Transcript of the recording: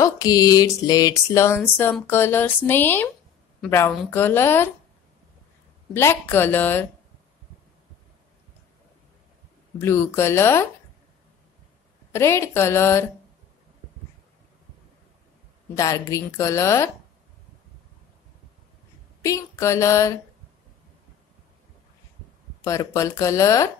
Kids, let's learn some colors name. Brown color, black color, blue color, red color, dark green color, pink color, purple color.